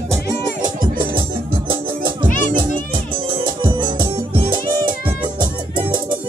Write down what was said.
(no speech)